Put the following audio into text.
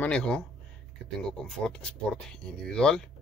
Manejo, que tengo Confort, Sport, individual.